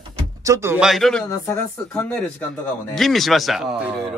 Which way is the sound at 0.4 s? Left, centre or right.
Centre.